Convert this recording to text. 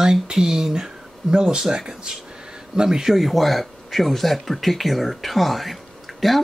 19 milliseconds. Let me show you why I chose that particular time. Down